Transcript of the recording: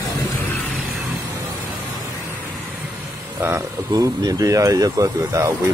အခုမြင်တွေ့ရတဲ့ရပ်ကွက်ဆိုတာဝေ